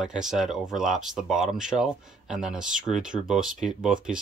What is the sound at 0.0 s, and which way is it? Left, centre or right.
Speech, centre.